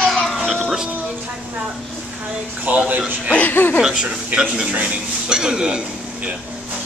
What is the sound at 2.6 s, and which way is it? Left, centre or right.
Speech, right.